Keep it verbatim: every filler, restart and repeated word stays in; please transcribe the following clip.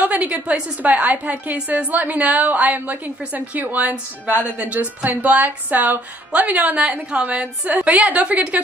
Know of any good places to buy iPad cases, let me know. I am looking for some cute ones rather than just plain black, so let me know on that in the comments. But yeah, don't forget to go